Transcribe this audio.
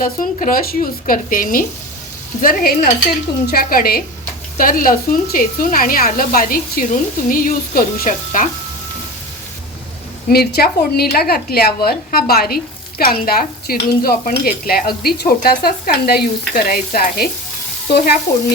लसूण crush use करते मी. जर हे नसेल तुमच्याकडे तर लसूण चेचून आणि आलं बारीक चिरून तुम्ही यूज करू शकता. मिरच्या फोडणीला घातल्यावर हा बारीक कांदा चिरून जो आपण घेतलाय, अगदी छोटासाच कांदा यूज करायचा आहे, तो ह्या फोडणी.